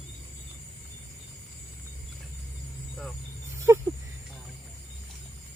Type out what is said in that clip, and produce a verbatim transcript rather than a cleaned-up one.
อ้าว